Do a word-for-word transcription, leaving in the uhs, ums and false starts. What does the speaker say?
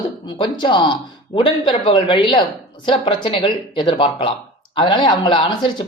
கொஞ்சம் உடன்பிறப்புகள் வழியில் சில பிரச்சனைகள் எதிர்பார்க்கலாம். அதனால அவங்கள அனுசரித்து.